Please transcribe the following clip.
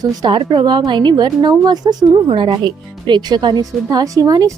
Star प्रवाह वाहिनीवर 9 वाजता सुरू होणार आहे. प्रेक्षकांनी सुद्धा शिवानी.